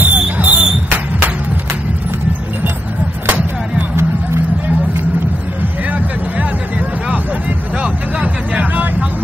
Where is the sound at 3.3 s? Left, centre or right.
Right.